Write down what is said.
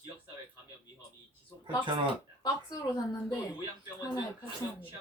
8,000원. 박스로 샀는데 하나에 8,000원이래.